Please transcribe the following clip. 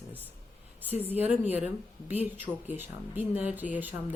Siz yarım yarım birçok yaşam, binlerce yaşam.